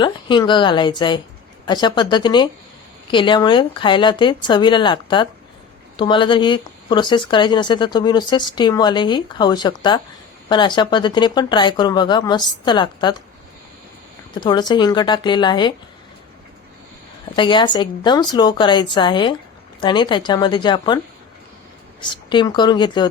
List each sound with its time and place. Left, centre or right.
0.0 s speech: centre
14.3 s speech: centre
17.3 s speech: centre
22.0 s speech: centre